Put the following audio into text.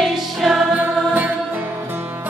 Nation.